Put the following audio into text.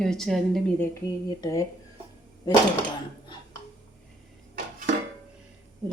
വെച്ച് അതിന്റെ മീതേക്ക് ഈ ട്രേ വെച്ച് കൊടുക്കുകയാണ്.